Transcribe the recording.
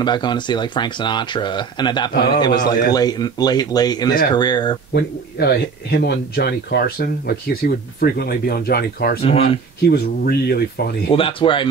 About going to see like Frank Sinatra, and at that point it was like late in his career. When him on Johnny Carson, like he would frequently be on Johnny Carson a lot. He was really funny. Well, that's where I